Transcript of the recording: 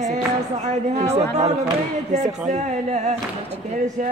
اصعدها وطلبتك سهلة كل.